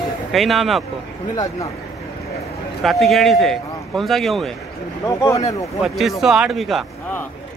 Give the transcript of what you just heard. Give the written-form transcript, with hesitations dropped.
कई नाम है आपको? सुनील आजना। रातीखेड़ी से। हाँ। कौन सा गेहूँ है? लोकन है, लोकन। 2508 बीघा। हाँ।